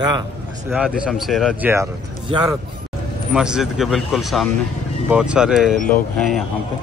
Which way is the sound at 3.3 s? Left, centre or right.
Centre.